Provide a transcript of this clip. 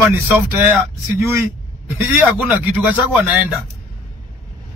Ni soft air, sijui. Hii hakuna kitu, Gachagua anaenda.